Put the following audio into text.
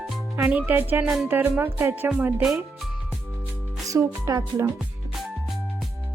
आणि त्याच्यानंतर मग त्याच्यामध्ये सूप टाकलं.